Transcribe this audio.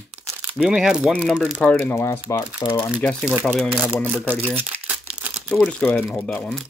We only had one numbered card in the last box, so I'm guessing we're probably only going to have one numbered card here. So we'll just go ahead and hold that one.